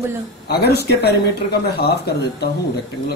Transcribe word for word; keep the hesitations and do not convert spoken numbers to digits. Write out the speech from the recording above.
अगर उसके पेरीमीटर का मैं हाफ कर देता हूं रेक्टेंगुलर।